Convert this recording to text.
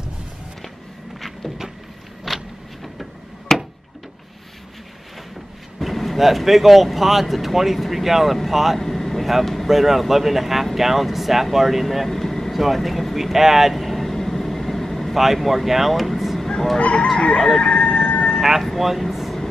That big old pot's a 23-gallon pot. We have right around 11.5 gallons of sap already in there. So I think if we add 5 more gallons, or the two other half ones,